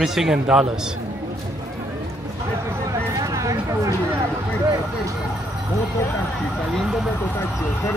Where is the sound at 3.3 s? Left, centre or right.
Right.